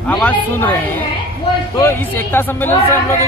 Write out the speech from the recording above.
आवाज सुन रहे हैं। तो इस एकता सम्मेलन से हम लोग।